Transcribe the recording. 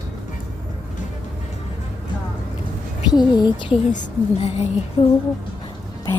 พี่คริสไม่รู้